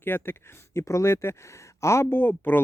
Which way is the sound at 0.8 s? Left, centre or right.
Left.